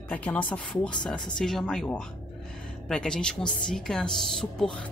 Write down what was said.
Para que a nossa força essa seja maior, para que a gente consiga suportar.